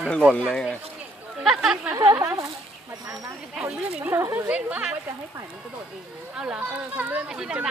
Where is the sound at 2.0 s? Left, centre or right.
Right.